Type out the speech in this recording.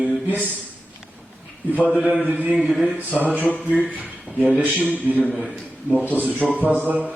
Biz ifadelendirdiğim gibi saha çok büyük, yerleşim birimi noktası çok fazla.